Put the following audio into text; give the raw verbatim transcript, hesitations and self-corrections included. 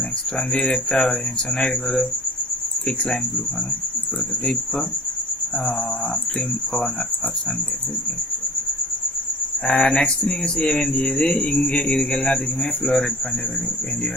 Next வந்து இது எட்டாவது சொன்னால் இதுக்கு ஒரு பிக் லைன் கொடுக்கணும். கொடுத்துட்டு இப்போ trim corner percentage. Next நீங்கள் செய்ய வேண்டியது, இங்கே இதுக்கு எல்லாத்துக்குமே ஃப்ளோர் ஆட் பண்ண வேண்டிய.